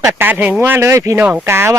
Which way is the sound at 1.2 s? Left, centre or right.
Right.